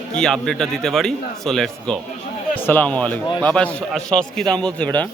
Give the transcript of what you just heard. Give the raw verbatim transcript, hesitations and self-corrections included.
কি আপডেটটা দিতে পারি। So let's go. আসসালামু আলাইকুম বাবা, আর সস কি দাম বলছে বেটা?